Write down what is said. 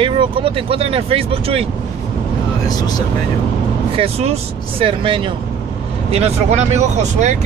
Gabriel, ¿cómo te encuentran en Facebook, Chuy? Jesús Cermeño. Jesús Cermeño. Y nuestro buen amigo Josué, que